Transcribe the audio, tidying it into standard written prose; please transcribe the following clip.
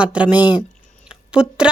మాత్రమే. పుత్ర.